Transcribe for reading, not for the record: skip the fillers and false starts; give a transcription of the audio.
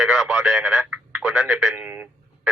คาราบาวแดงอะนะคนนั้นเนี่ยเป็น